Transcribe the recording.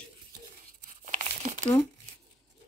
شفتوا؟